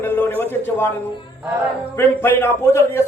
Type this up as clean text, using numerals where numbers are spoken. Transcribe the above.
నివసించేవాడును. పెంపైన పూజలు.